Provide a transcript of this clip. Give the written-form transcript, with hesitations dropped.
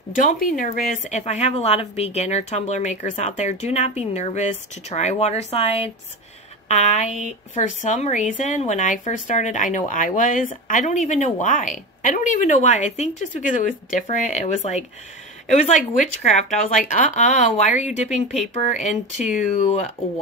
Don't be nervous. If I have a lot of beginner tumbler makers out there, do not be nervous to try Waterslides. For some reason, when I first started, I know I was. I don't even know why. I don't even know why. I think just because it was different. It was like witchcraft. I was like, why are you dipping paper into